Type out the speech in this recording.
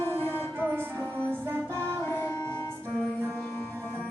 Jak wojsko zapałek stoją.